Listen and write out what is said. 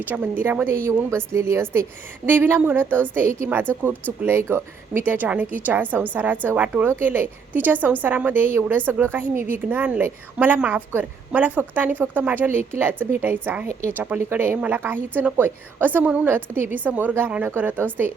मंदिरामध्ये येऊन बसलेली असते. देवीला म्हणत असते की माझं खूप चुकलंय ग, मी त्या जानकीच्या संसाराचं वाटोळं केलंय, तिच्या संसारामध्ये एवढं सगळं काही मी विघ्न आणलंय, मला माफ कर, मला फक्त आणि फक्त माझ्या लेकीलाच भेटायचं आहे, याच्या पलीकडे मला काहीच नकोय, असं म्हणूनच देवीसमोर गाऱ्हाणं करत असते.